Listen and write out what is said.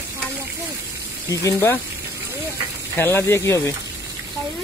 কি কিনবা? খেলনা দিয়ে কি হবে?